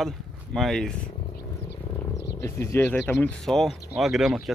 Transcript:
Mas esses dias aí tá muito sol. Ó a grama aqui.